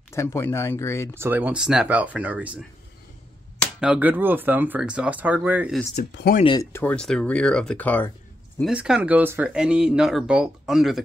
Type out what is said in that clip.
10.9 grade, so they won't snap out for no reason. Now, a good rule of thumb for exhaust hardware is to point it towards the rear of the car. And this kind of goes for any nut or bolt under the